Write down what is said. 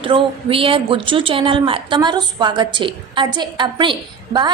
મિત્રો, વીઆર ગુજ્જુ ચેનલમાં તમારું સ્વાગત છે. આજે આપણે 12